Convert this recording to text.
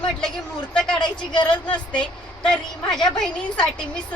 म्हटलं की मुहूर्त काढायची गरज नसते, तरी माझ्या बहिणींसाठी मी.